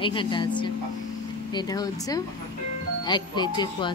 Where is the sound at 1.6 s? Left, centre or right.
Centre.